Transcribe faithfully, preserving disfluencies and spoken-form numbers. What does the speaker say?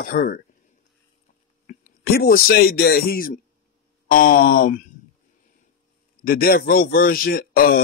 Heard. People would say that he's um the Death Row version of.